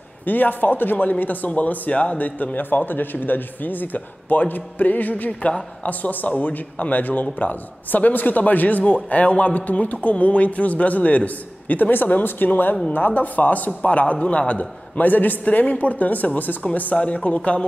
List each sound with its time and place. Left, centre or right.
0.2 s a man's voice: left
13.7 s a man's voice: left
16.9 s a man's voice: left